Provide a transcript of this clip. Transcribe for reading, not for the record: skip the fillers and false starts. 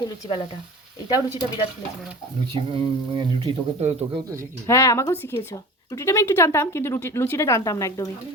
লুচি বেলাটা, এটাও লুচিটা বিরাট ফুলেছে বাবা। লুচি রুটি তোকেও তো শিখি। হ্যাঁ, আমাকেও শিখিয়েছো। রুটিটা আমি একটু জানতাম, কিন্তু লুচিটা জানতাম না একদমই।